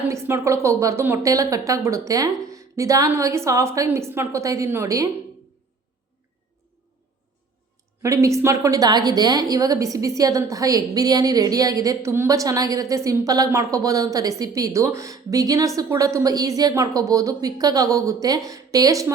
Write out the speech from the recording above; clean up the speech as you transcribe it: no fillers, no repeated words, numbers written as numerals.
Mix ಮಾಡ್ಕೊಳಕ್ಕೆ ಹೋಗ್ಬಾರ್ದು, ಮೊಟ್ಟೆ ಎಲ್ಲ ಕಟ್ಟಾಗ್ಬಿಡುತ್ತೆ. ನಿಧಾನವಾಗಿ ಸಾಫ್ಟಾಗಿ ಮಿಕ್ಸ್ ಮಾಡ್ಕೊತಾ ಇದ್ದೀನಿ ನೋಡಿ. ನೋಡಿ, ಮಿಕ್ಸ್ ಮಾಡ್ಕೊಂಡಿದ್ದಾಗಿದೆ. ಇವಾಗ ಬಿಸಿ ಬಿಸಿಯಾದಂತಹ ಎಗ್ ಬಿರಿಯಾನಿ ರೆಡಿಯಾಗಿದೆ. ತುಂಬ ಚೆನ್ನಾಗಿರುತ್ತೆ, ಸಿಂಪಲಾಗಿ ಮಾಡ್ಕೋಬೋದಂಥ ರೆಸಿಪಿ ಇದು. ಬಿಗಿನರ್ಸು ಕೂಡ ತುಂಬ ಈಸಿಯಾಗಿ ಮಾಡ್ಕೋಬೋದು, ಕ್ವಿಕ್ಕಾಗಿ ಆಗೋಗುತ್ತೆ ಟೇಸ್ಟ್.